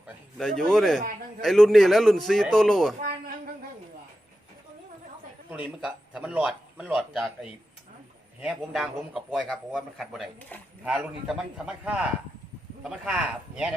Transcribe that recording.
ได้อยู่เนี่ยไอ้รุ่นนี้แล้วรุ่นซีโตโลอะ ตัวนี้มันก็ถ้ามันหลอดจากไอ้ แหผมดังผมกับปล่อยครับเพราะว่ามันขัดบ่ได้ถ้ารุ่นนี้ถ้ามันฆ่า แห